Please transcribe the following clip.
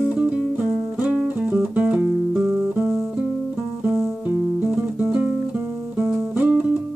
(no speech)